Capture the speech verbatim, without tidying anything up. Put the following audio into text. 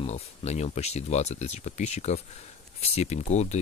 На нем почти двадцать тысяч подписчиков. Все пин-коды.